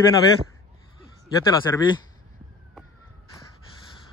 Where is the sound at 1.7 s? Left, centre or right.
Centre.